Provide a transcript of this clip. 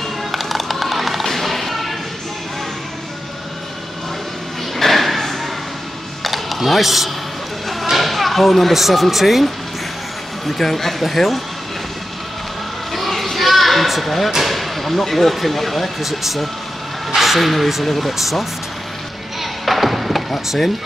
Nice. Hole number 17. We go up the hill into there. I'm not walking up there because the scenery's a little bit soft. That's in.